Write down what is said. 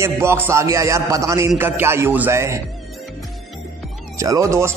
एक बॉक्स आ गया यार, पता नहीं इनका क्या यूज है। चलो दोस्त।